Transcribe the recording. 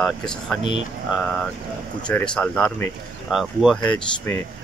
किस्सा खानी कूचा रिसालदार में हुआ है, जिसमें।